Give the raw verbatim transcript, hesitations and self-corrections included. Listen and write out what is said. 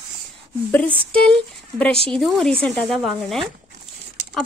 Bristol brush, இதுவும் ரீசெண்டாக தான் வாங்கினேன்.